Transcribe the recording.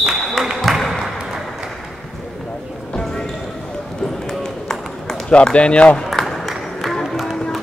Good job, Danielle.